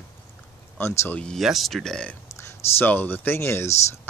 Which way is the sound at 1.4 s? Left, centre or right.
Centre.